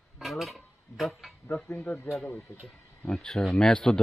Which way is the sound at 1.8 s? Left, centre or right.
Left.